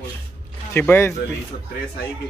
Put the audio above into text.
Sí, pues. Le hizo tres ahí que.